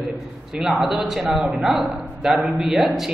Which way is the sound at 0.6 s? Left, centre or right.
Centre.